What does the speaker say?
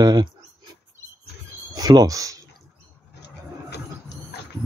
Flos.